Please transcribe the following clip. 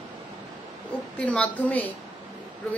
উক্তির মাধ্যমেই।